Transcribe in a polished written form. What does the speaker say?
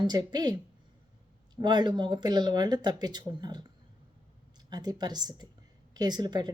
అని చెప్పి వాళ్ళు మగపిల్లల వాళ్ళు తప్పించుకుంటున్నారు. అది పరిస్థితి. కేసులు పెట్టడం.